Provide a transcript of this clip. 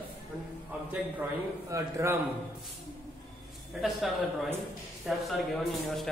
One object drawing, a drum. Let us start the drawing. Steps are given in your step.